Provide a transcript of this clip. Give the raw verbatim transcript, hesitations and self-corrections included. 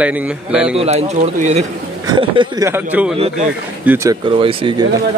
Lining में, lining में line छोड़ तू, ये देख यार जो ये देख, ये चेक करो भाई, सी के।